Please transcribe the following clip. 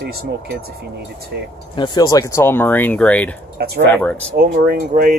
Two small kids if you needed to. And it feels like it's all marine grade. That's right. Fabrics. All marine grade.